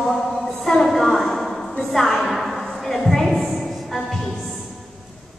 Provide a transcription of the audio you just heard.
The Son of God, Messiah, and the Prince of Peace.